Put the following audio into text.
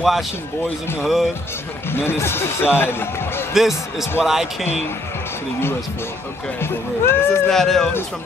Watching Boyz n the Hood, Menace to Society. This is what I came to the U.S. for. Okay. For real. This is Nat Ill. He's from